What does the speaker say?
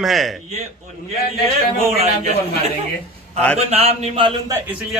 है। ये उनके लिए वो नाम पे बनवा देंगे। आपको नाम नहीं मालूम था इसलिए।